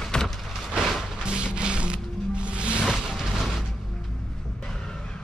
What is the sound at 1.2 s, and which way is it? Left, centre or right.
Music, right.